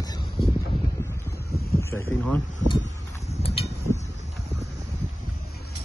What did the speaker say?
شايفين هون؟